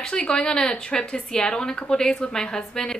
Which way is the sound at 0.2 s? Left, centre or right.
Centre.